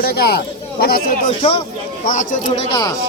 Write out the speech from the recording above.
টাকা, পাকা 1400, পাকা 14 টাকা।